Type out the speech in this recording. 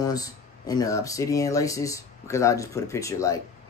Ones in the obsidian laces, because I just put a picture like.